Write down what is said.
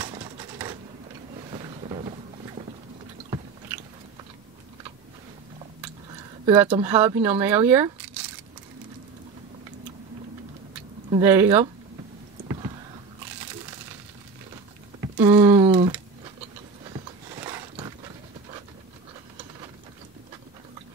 We got some jalapeno mayo here. There you go. Mmm.